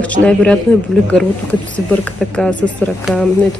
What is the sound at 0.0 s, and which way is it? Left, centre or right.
Speech, centre.